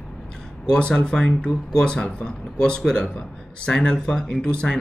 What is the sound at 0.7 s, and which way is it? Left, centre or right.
Speech, centre.